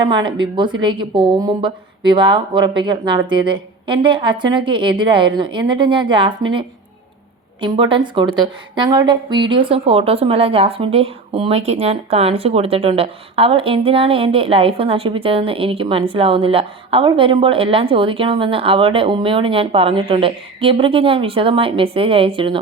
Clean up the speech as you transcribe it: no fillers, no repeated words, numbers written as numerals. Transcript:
താരമാണ് ബിഗ് ബോസിലേക്ക് പോവും മുമ്പ് വിവാഹം ഉറപ്പിക്കൽ നടത്തിയത്. എന്റെ അച്ഛനൊക്കെ എതിരായിരുന്നു. എന്നിട്ടും ഞാൻ ജാസ്മിന് ഇമ്പോർട്ടൻസ് കൊടുത്തു. ഞങ്ങളുടെ വീഡിയോസും ഫോട്ടോസുമെല്ലാം ജാസ്മിന്റെ ഉമ്മയ്ക്ക് ഞാൻ കാണിച്ചു കൊടുത്തിട്ടുണ്ട്. അവൾ എന്തിനാണ് എന്റെ ലൈഫ് നശിപ്പിച്ചതെന്ന് എനിക്ക് മനസ്സിലാവുന്നില്ല. അവൾ വരുമ്പോൾ എല്ലാം ചോദിക്കണമെന്ന് അവളുടെ ഉമ്മയോട് ഞാൻ പറഞ്ഞിട്ടുണ്ട്. ഗബ്രിക്ക് ഞാൻ വിശദമായി മെസ്സേജ് അയച്ചിരുന്നു.